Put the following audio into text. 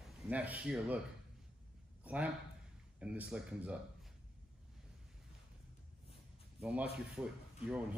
Now here, look, clamp, and this leg comes up. Don't lock your foot, your own.